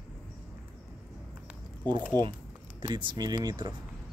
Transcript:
Пурхом 30 миллиметров.